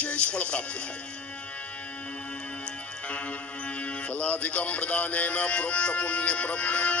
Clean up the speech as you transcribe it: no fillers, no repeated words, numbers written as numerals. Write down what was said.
વિશેષ ફળ પ્રાપ્ત થાય. ફલાધિકમ પ્રદાનેન પ્રોક્ત પુણ્ય.